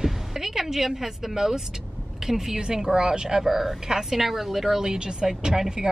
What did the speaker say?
I think MGM has the most confusing garage ever. Cassie and I were literally just like trying to figure